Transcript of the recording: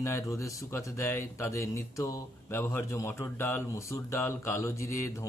রোদে শুকাতে দেয়। তাদের নিত্য ব্যবহার্য মটর ডাল, মুসুর ডাল, কালো জিরে,